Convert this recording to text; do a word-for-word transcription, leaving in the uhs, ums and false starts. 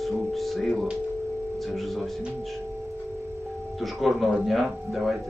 Суть, силу, це вже зовсім інше. Тож кожного дня давайте.